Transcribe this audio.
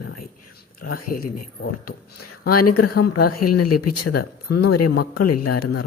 റാഹേലിനെ ഓർത്തു. ആ അനുഗ്രഹം റാഹേലിന് ലഭിച്ചത് അന്നുവരെ മക്കളില്ലായിരുന്ന.